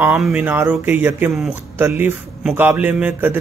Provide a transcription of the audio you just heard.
आम मीनारों के यके मुख्तलिफ मुकाबले में कदरे।